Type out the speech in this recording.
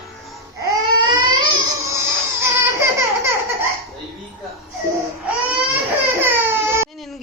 ದೈವಿಕ. ನಿನ್ಗೆ.